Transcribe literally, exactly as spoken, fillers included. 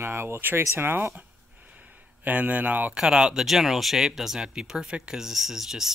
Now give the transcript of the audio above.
I will trace him out, and then I'll cut out the general shape. Doesn't have to be perfect because this is just